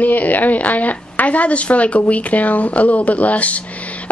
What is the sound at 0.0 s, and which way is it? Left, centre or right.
Speech, left.